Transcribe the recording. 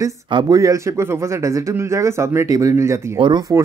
आपको ये L shape का sofa set as it मिल जाएगा, साथ में टेबल मिल जाती है। और वो 4